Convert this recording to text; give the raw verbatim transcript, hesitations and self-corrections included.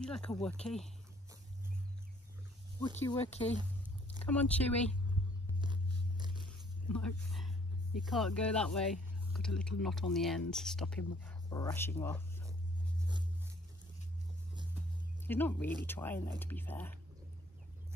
You're like a Wookiee. Wookie Wookie. Come on, Chewie. No, you can't go that way. I've got a little knot on the end to stop him rushing off. He's not really trying though, to be fair.